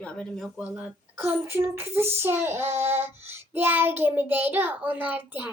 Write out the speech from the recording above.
Haberim yok vallahi. Komşunun kızı şey diğer gemideydi. Onlar diğer.